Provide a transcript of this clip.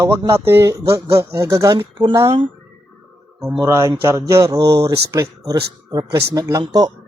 Huwag natin gagamit po ng mumurahing charger o replacement lang po.